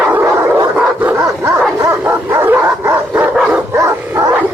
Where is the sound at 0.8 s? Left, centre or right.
Right.